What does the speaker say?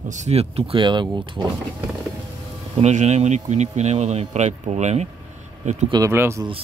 Да свия тука я да го отворя. Понеже няма никой, никой няма да ми прави проблеми. Е тук да вляза да.